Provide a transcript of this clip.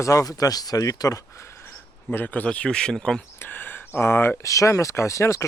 Казав теж це Віктор, може казати, Ющенко. Що я вам розкажу? Я розкажу.